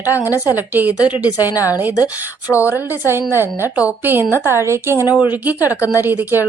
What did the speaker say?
അങ്ങനെ സെലക്ട് ചെയ്ത ഒരു ഡിസൈനാണ് ഇത്. ഫ്ലോറൽ ഡിസൈൻ തന്നെ ടോപ്പ് ചെയ്യുന്ന താഴേക്ക് ഇങ്ങനെ ഒഴുകി കിടക്കുന്ന രീതിക്കുള്ള.